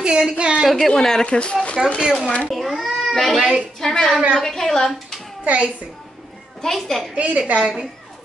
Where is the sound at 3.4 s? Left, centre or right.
Centre.